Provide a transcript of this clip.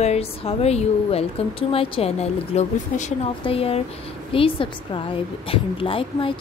How are you? Welcome to my channel Global Fashion of the Year. Please subscribe and like my